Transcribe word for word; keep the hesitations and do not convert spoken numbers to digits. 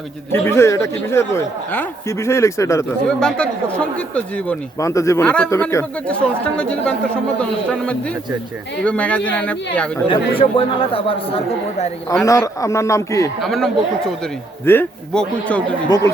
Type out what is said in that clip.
কি বিষয় এটা? কি বিষয়ের বই? হ্যাঁ, কি বিষয়ে লিখছে এটা? তো বান্তা সংক্ষিপ্ত জীবনী। বান্তা জীবনী। আর মানে অনুষ্ঠান করছি, বান্তা সম্বন্ধ অনুষ্ঠানের মধ্যে। আচ্ছা আচ্ছা। এবার ম্যাগাজিন এনে। বইমেলাত আবার সার্কো বই বাইরে। আপনার আপনার নাম কি? আমার নাম বকুল চৌধুরী। জি, বকুল চৌধুরী। বকুল।